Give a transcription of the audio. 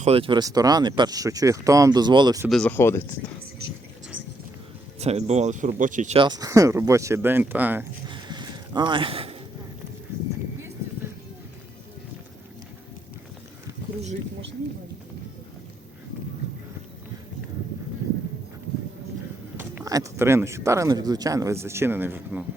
Ходить в ресторан і перше, що чує, хто вам дозволив сюди заходити. Це відбувалося в робочий час, робочий день, та. Ай. Кружить можливо. Ай, тут риночок. Та риночок, звичайно, весь зачинений вже. Ну.